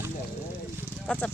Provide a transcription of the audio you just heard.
ก็จะ